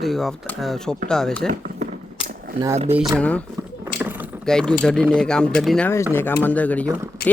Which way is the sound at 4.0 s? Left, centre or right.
Centre.